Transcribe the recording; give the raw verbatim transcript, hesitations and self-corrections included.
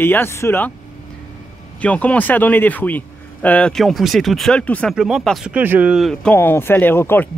Et il y a ceux-là qui ont commencé à donner des fruits, euh, qui ont poussé toutes seules, tout simplement parce que je, quand on fait les récoltes.